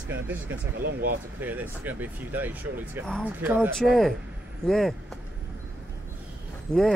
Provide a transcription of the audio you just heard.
This is going to take a long while to clear this. It's going to be a few days, surely, to get. Oh God, yeah.